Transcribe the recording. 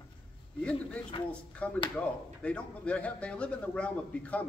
The individuals come and go. They live in the realm of becoming.